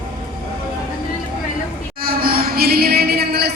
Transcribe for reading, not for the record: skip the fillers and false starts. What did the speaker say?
ഇതിനു വേണ്ടി ഞങ്ങൾ.